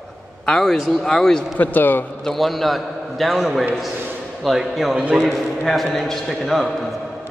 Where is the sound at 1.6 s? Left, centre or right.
Left.